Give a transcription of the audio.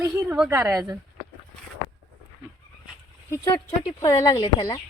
हिरवगार आहे अजून. ही छोटी छोटी फळं लागले त्याला.